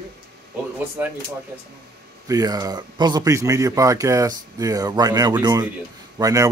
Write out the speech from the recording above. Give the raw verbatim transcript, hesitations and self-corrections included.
What, what's the name of your podcast? The uh, Puzzle Piece Media Podcast. Yeah, right now we're doing. Media. Right now.